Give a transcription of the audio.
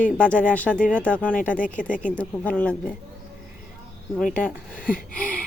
বাজারে আসা দিবে তখন এটা দিয়ে খেতে কিন্তু খুব ভালো লাগবে বড়িটা।